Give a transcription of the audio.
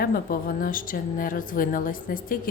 Бо воно ще не розвинулось настільки.